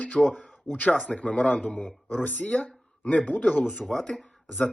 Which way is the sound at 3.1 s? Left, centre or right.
Left.